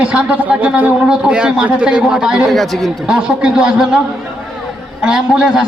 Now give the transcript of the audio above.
শান্ত থাকার জন্য আমি অনুরোধ করছি, মাঠের থেকে কোনো বাইরে গেছে কিন্তু। দর্শক কিন্তু আসবেন না, আর অ্যাম্বুলেন্স।